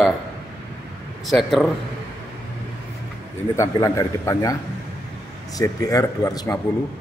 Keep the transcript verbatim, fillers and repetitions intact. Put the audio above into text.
Seker. Ini tampilan dari depannya C B R dua ratus lima puluh.